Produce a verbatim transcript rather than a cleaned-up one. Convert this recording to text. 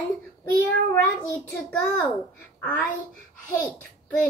We are ready to go. I hate.